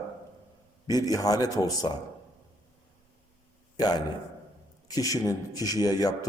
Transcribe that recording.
bir ihanet olsa, yani kişinin kişiye yaptığı